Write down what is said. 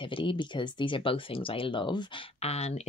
Because these are both things I love, and